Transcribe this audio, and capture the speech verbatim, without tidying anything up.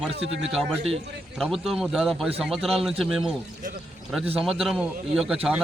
పరిస్థితి ఉంది. కాబట్టి ప్రభుత్వము దాదాపు పది సంవత్సరాల నుంచి మేము ప్రతి సంవత్సరము ఈ యొక్క ఛానల్.